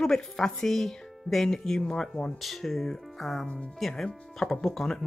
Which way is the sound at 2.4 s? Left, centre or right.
Centre.